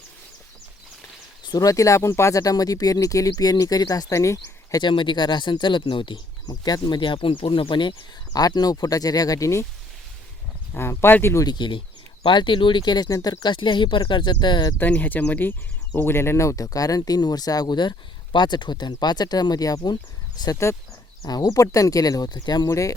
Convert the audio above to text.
सुरुवातीला आपण पाचटामध्ये पेरणी केली. पेरणी करीत असताना ह्याच्यामध्ये काय रासन चालत नव्हती. मग त्यातमध्ये आपण पूर्णपणे 8-9 फुटाच्या रेघाटीने पालती लोडी केली. पालती लोडी केल्याच्यानंतर कसल्याही प्रकारचं तण ह्याच्यामध्ये उगलेलं नव्हतं, कारण 3 वर्षा अगोदर पाचट होतं आणि पाचटामध्ये आपण सतत उपटतण केलेलं होतं, त्यामुळे.